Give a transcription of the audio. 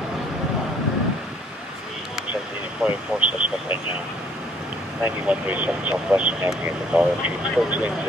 1744 suspect right now. 9137 Southwestern Avenue at the Dollar Tree, 280.